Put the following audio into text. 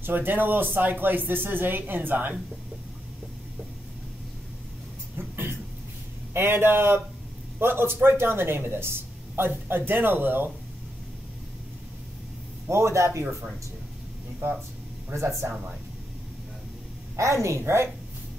So adenylyl cyclase, this is a enzyme. And let's break down the name of this. Adenylyl, what would that be referring to? Any thoughts? What does that sound like? Adenine, right?